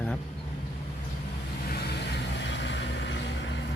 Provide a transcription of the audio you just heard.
นะครับ